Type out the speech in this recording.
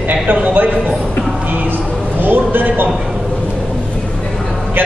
একটা mobile phone is more than a computer.